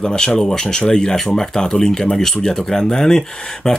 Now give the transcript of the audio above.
Érdemes elolvasni, és a leírásban megtalálható linken meg is tudjátok rendelni, mert